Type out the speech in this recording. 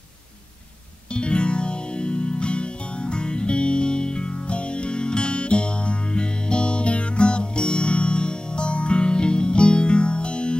(no speech)